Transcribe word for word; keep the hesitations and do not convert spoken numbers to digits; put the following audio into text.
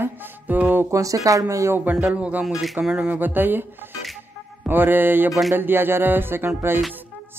तो कौन से कार्ड में ये बंडल होगा मुझे कमेंट में बताइए। और ये बंडल दिया जा रहा है सेकंड प्राइज।